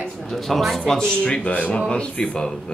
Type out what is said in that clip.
Some one strip, one strip.